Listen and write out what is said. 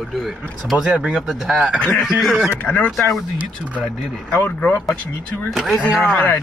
Do it. Suppose you had to bring up the hat. I never thought I would do YouTube, but I did it. I would grow up watching YouTubers. I never had an